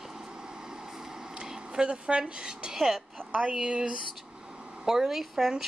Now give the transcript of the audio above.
For the French tip, I used Orly French